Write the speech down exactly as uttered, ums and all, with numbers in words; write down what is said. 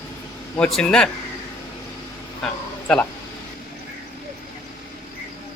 मोचीन ना? हां, चला.